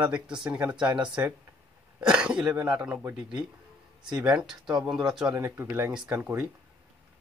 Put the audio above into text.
দেখতেছেন এখানে China set 1198 degree C band. তো বন্ধুরা চলেন একটু বিলাইং স্ক্যান করি।